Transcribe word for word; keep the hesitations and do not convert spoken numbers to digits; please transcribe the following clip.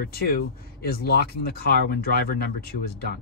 Two is locking the car when driver number two is done.